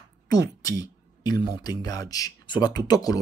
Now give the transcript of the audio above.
tutti il monte ingaggi, soprattutto a coloro